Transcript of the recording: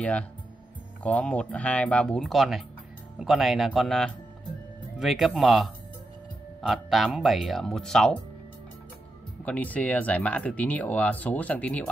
Có 1, 2, 3, 4 con này. Con này là con WM 8716. Con IC giải mã từ tín hiệu số sang tín hiệu.